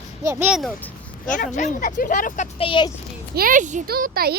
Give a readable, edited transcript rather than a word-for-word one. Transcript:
Nie, minut. Nie no, czemu ta ciężarówka tutaj jeździ? Jeździ tutaj.